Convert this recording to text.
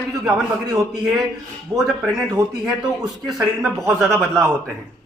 जो गाभन बकरी होती है वो जब प्रेग्नेंट होती है तो उसके शरीर में बहुत ज़्यादा बदलाव होते हैं।